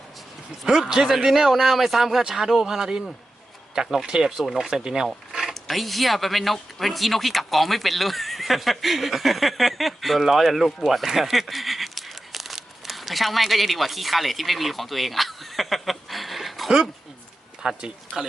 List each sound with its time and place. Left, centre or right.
0.6 s a man's voice: centre
5.3 s a sound: centre
5.5 s speech: centre
17.6 s a man's voice: centre